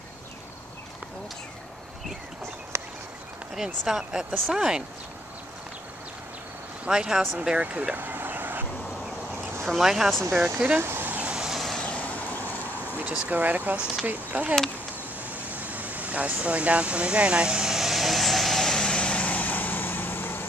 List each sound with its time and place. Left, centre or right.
2.7 s a sound: right
3.5 s speech: centre
6.9 s speech: centre
7.4 s speech: right
8.0 s vehicle: right
8.8 s a sound: centre
9.7 s speech: centre
10.3 s speech: centre
10.8 s speech: right
11.1 s vehicle: right
11.5 s vehicle: centre
13.3 s speech: right
15.2 s air conditioning: right; by 20.4 s left